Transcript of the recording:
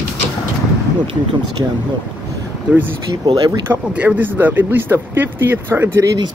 Look, here comes Ken. Look. There's these people every couple, this is at least the 50th time today these